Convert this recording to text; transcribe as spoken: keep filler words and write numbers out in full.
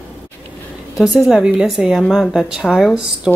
Entonces la Biblia se llama The Child's Story.